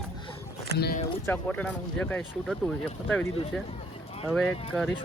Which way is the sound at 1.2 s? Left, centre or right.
Centre.